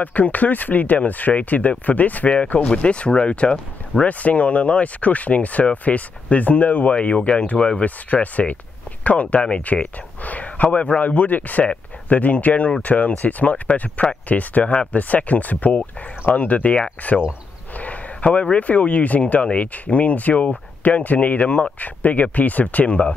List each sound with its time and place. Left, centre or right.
0.0 s speech: left
17.7 s speech: left